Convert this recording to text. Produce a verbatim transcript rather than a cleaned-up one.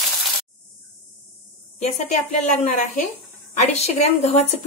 यासाठी आपल्याला लागणार आहे अडीचशे ग्रॅम गव्हाचं.